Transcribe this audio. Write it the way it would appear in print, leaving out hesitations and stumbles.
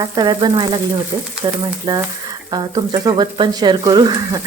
आज तव्यात बनवायला लागले होते, तर म्हटलं तुमच्यासोबत पण शेअर करू.